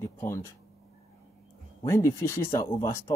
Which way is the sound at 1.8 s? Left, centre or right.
Centre.